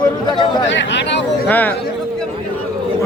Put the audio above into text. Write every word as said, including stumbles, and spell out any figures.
হ্যাঁ।